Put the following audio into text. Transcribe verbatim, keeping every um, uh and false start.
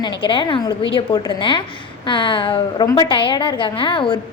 நினைக்கிறேன். நான் உங்களுக்கு வீடியோ போட்டிருந்தேன். ரொம்ப டயர்டாக இருக்காங்க. ஒரு.